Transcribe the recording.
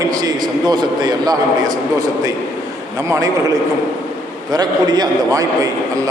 மகிழ்ச்சியை, சந்தோஷத்தை, அல்லாஹ்வினுடைய சந்தோஷத்தை நம் அனைவர்களுக்கும் பெறக்கூடிய அந்த வாய்ப்பை அல்லாஹ்.